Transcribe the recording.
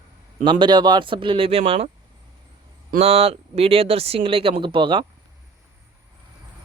Number വാട്സപ്പിൽ ലഭ്യമാണ്. എന്നാൽ വീഡിയോ ദൃശ്യങ്ങളിലേക്ക് നമുക്ക് പോകാം.